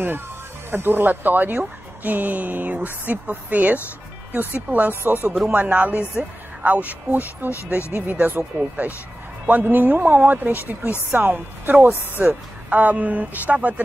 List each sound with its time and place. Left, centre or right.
0.7 s speech: right
4.3 s speech: right
4.6 s speech: right
5.0 s speech: right
5.5 s speech: right
8.5 s speech: right